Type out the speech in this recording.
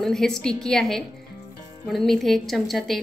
म्हणून हे स्टिकी आहे, म्हणून मी इथे 1 चमचा तेल.